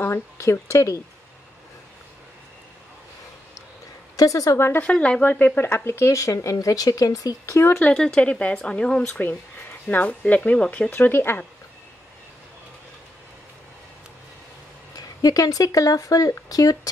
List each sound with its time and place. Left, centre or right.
0.0 s speech: left
4.2 s speech: left
4.9 s speech: centre
5.2 s speech: left
5.9 s speech: left
7.5 s speech: left
7.9 s speech: centre
8.2 s speech: left
9.2 s speech: left
10.9 s speech: left
15.0 s speech: left